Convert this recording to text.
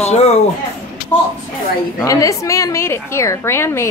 So hot gravy. And this man made it here. Rand made